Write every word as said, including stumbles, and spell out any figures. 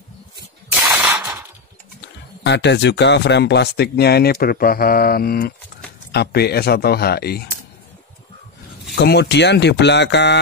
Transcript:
Ada juga frame plastiknya ini berbahan A B S atau H I. Kemudian di belakang